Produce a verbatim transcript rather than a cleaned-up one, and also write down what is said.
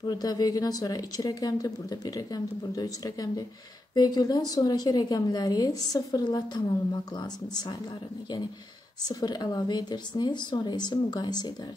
Burada vergüldən sonra iki rəqəmdir, burada bir rəqəmdir, burada üç rəqəmdir. Vergüldən sonrakı rəqəmləri sıfırla tamamlamaq lazımdır saylarını. Yəni sıfır əlavə edirsiniz, sonra isə müqayisə edərsiniz.